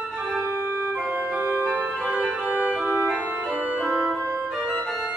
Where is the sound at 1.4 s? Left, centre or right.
Right.